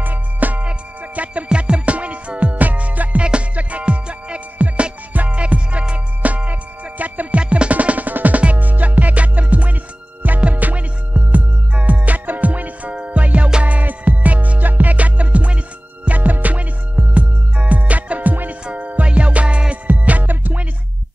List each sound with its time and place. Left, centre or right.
0.0 s music: right
19.9 s music: right